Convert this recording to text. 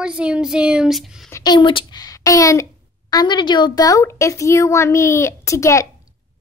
Tsum Tsums, and I'm gonna do a vote if you want me to get.